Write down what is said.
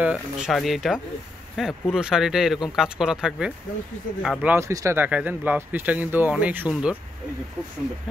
শাড়ি এটা, হ্যাঁ, পুরো শাড়িটা এরকম কাজ করা থাকবে। আর ব্লাউজ পিসটা দেখাই দেন, ব্লাউজ পিসটা কিন্তু অনেক সুন্দর। এই যে খুব সুন্দর।